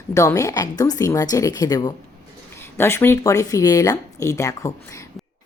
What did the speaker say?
দমে একদম সিম আঁচে রেখে দেবো। 10 মিনিট পরে ফিরে এলাম। এই দেখো।